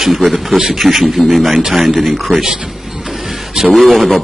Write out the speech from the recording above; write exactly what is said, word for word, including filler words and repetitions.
Where the persecution can be maintained and increased. So we all have.